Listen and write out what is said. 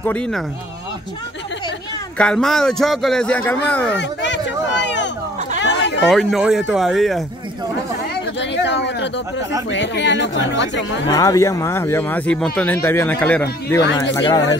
Corina. Calmado, Choco, le decían, calmado. Hoy no, oye, todavía. Yo necesitaba otros dos, pero se fueron. Cuatro más. Más, había más. Sí, un montón de gente había en la escalera. Digo, en la grada.